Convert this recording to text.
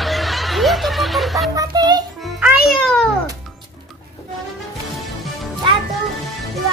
Ayo kita terbang, Fatih. Ayo. 1, 2.